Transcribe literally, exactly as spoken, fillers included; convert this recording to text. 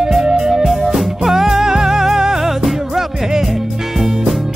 Oh, you rub your head.